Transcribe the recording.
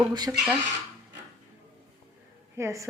बघू शकता हे असं.